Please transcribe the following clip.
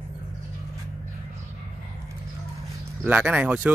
Là cái này hồi xưa.